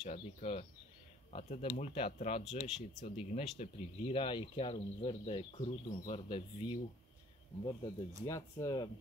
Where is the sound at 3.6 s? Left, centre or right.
Left.